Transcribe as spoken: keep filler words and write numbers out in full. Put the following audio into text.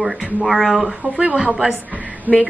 For tomorrow. Hopefully will help us make